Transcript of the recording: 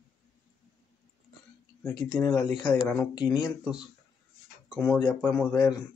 Aquí tiene la lija de grano 500. Como ya podemos ver,